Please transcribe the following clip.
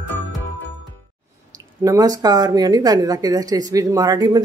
नमस्कार, मी अनिता, अनिता केदार रेसिपीज मराठीमध्ये.